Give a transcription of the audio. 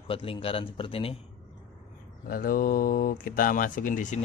Buat lingkaran seperti ini. Lalu kita masukin di sini.